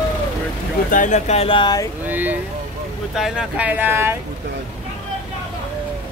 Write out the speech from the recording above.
Tripotay nan kay la. Wi. Tripotay nan kay la.